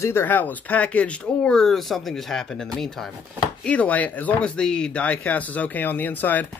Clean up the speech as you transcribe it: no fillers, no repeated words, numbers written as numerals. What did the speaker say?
Either how it was packaged or something just happened in the meantime. Either way, as long as the die cast is okay on the inside,